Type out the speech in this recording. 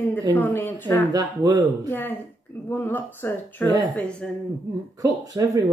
In the pony and trap. In that world. Yeah, won lots of trophies and cups everywhere.